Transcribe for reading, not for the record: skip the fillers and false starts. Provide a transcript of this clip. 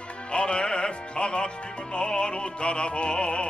Արև քաղաքն իմ նոր ու դարավոր։